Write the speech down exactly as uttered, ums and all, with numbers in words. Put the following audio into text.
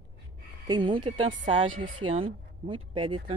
Tem muita trançagem esse ano, muito pé de trançagem.